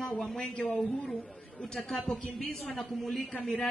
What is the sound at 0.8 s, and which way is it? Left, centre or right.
Speech, centre.